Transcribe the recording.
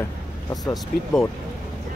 That's a speedboat.